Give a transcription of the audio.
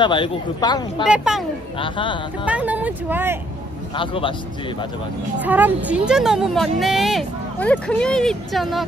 말고 그 빵, 빵. 네, 빵. 아하. 그 빵 너무 좋아해. 아, 그거 맛있지. 맞아, 맞아. 사람 진짜 너무 많네. 오늘 금요일 있잖아.